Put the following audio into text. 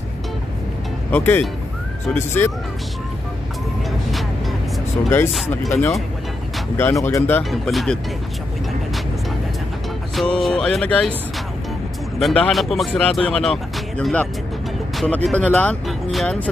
Okay, so this is it. So guys, nakita nyo kung gaano kaganda yung paligid. So ayan na guys, dandahan na po magsirado yung ano, yung lock. So nakita nyo lang yan sa